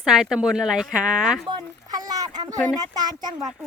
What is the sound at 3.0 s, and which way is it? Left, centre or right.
Speech, right.